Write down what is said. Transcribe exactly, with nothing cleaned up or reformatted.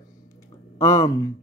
Um.